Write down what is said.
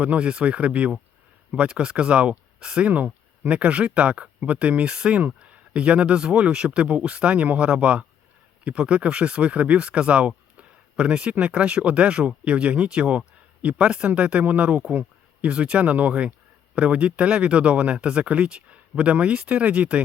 Одного зі своїх рабів. Батько сказав: "Сину, не кажи так, бо ти мій син, і я не дозволю, щоб ти був у стані мого раба". І, покликавши своїх рабів, сказав: "Принесіть найкращу одежу і одягніть його, і перстень дайте йому на руку, і взуття на ноги. Приведіть теля відгодоване та заколіть, будемо їсти й радіти.